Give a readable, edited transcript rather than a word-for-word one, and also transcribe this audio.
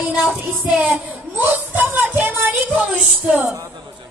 Kainat ise Mustafa Kemal'i konuştu.